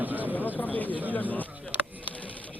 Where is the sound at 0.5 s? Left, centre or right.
Left.